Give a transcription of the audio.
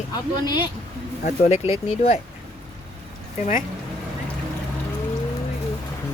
เอาตัวนี้ เอาตัวเล็กๆนี้ด้วย ใช่ไหม